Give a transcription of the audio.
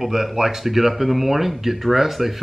That likes to get up in the morning, get dressed, they feel